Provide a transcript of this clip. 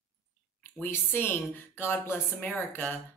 We sing God Bless America.